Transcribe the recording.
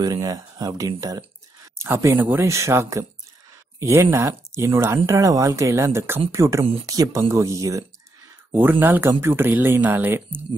போயிருங்க அப்படின்ட்டாரு. அப்போ எனக்கு ஒரே ஷாக்கு. ஏன்னா என்னோட அன்றாட வாழ்க்கையில் அந்த கம்ப்யூட்டர் முக்கிய பங்கு வகிக்குது. ஒரு நாள் கம்ப்யூட்டர் இல்லைனாலே